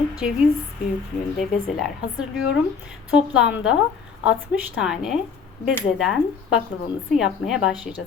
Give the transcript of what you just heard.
Ceviz büyüklüğünde bezeler hazırlıyorum. Toplamda 60 tane bezeden baklavamızı yapmaya başlayacağız.